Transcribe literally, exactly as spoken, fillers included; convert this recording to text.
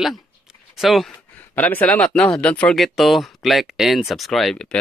Lang. So, maraming salamat, no? Don't forget to click and subscribe.